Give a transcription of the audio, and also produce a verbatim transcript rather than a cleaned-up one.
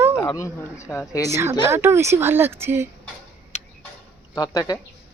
দারুণ হয়েছে। সাদাটা বেশি ভালো লাগছে। ধর থেকে।